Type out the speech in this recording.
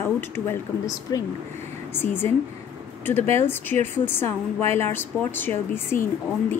To welcome the spring season to the bell's cheerful sound, while our spots shall be seen on the